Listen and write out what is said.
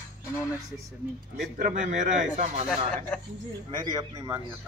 उन्होंने शिष्य नहीं। मित्र में मेरा ऐसा मानना है, मेरी अपनी मान्यता।